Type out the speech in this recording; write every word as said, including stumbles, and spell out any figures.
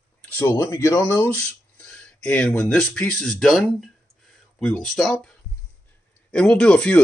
So let me get on those. And when this piece is done, we will stop and we'll do a few.